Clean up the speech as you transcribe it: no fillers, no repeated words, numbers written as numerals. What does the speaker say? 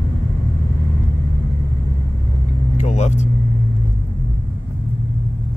Go left.